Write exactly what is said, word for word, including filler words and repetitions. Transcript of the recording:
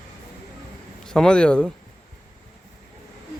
ಸಮಾಧಿ ಯಾವುದು?